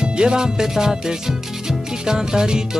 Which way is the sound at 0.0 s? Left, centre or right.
Right.